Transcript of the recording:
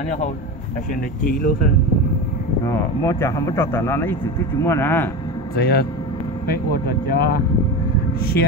Nyob hauv tam sim no ci ib lub xwb. Muab cas ho muab tso tom no no ib txwm twb tsis muaj na. Txawm yog peb ua rau cov siab.